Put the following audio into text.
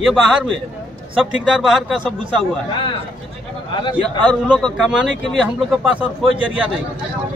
ये बाहर में सब ठेकेदार बाहर का सब घुसा हुआ है ये, और उन लोग को कमाने के लिए हम लोग के पास और कोई जरिया नहीं।